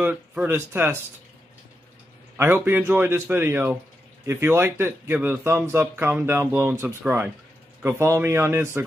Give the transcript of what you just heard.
It for this test. I hope you enjoyed this video. If you liked it, give it a thumbs up, comment down below, and subscribe. Go follow me on Instagram.